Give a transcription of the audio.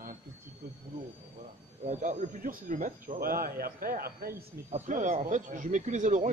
Un tout petit peu de boulot. Voilà. Le plus dur, c'est de le mettre, tu vois. Voilà, et après il se met tout seul, Après, en fait, je mets que les ailerons.